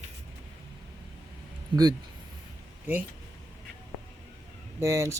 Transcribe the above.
Good. Okay. Then,